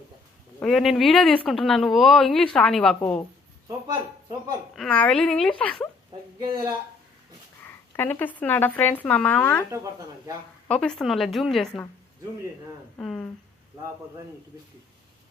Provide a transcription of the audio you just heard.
అయ్యో, నేను వీడియో తీసుకుంటున్నా, నువ్వు ఇంగ్లీష్ రాని వాకు. Super super. నా తెలియదు ఇంగ్లీష్. తగ్గేదిలా. కనిపిస్తున్నాడా ఫ్రెండ్స్ మా మామ? ఎట్టో పడతాను. ఓపిస్తున్నావులే, జూమ్ చేసిన. జూమ్ చేసిన. లోపల రాని ఇటు బిస్కెట్.